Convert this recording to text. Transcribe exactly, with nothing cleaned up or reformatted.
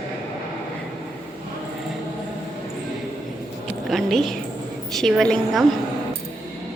ఇదిగోండి శివలింగం.